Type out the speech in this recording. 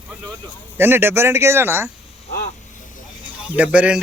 ఎన్ని 72 కేజీలనా? 72.